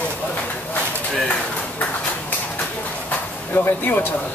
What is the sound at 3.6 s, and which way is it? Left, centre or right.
Speech, left.